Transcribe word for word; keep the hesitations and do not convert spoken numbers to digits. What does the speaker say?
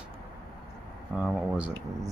Uh, what was it?